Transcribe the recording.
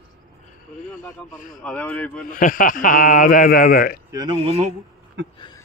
അതേപോലെ. അതെ അതെ അതെ. ഇവന്റെ മുഖം നോക്കൂ.